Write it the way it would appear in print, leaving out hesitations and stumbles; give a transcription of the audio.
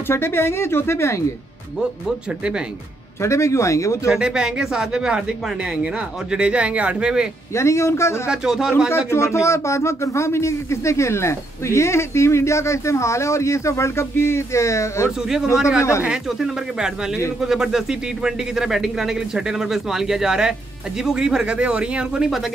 छठे पे आएंगे या चौथे पे आएंगे? वो छठे पे आएंगे। छठे पे क्यों आएंगे? वो छठे पे आएंगे, सातवें पे हार्दिक पांड्या आएंगे ना, और जडेजा आएंगे आठवें पे। यानी कि उनका चौथा और पांचवा कंफर्म ही नहीं है कि किसने खेलना है। तो ये टीम इंडिया का इस टाइम हाल है और ये सब वर्ल्ड कप की। और सूर्य कुमार यादव हैं चौथे नंबर के बैट्समैन, लेकिन उनको जबरदस्ती T20 की तरह बैटिंग कराने के लिए छठे नंबर पर इस्तेमाल किया जा रहा है। अजीबो गरीब हरकतें हो रही हैं, उनको नहीं पता।